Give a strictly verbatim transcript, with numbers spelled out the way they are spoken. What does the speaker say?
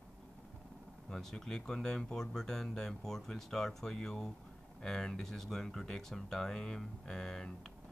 Once you click on the import button, the import will start for you, and this is going to take some time, and